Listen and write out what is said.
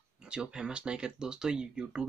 जो फेमस नहीं करते दोस्तों यूट्यूब।